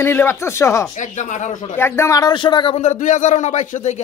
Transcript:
নিলে বাচ্চা সহ একদম 1800 টাকা। একদম 1800 টাকা বন্ধুরা, 2000 না 2200 থেকে।